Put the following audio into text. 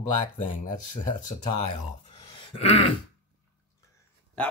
Black thing. That's a tie off. That